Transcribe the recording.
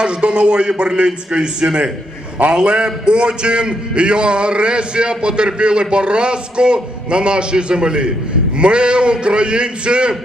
Аж до нової Берлінської стіни. Але Путін і його агресія потерпіли поразку на нашій землі. Ми, українці,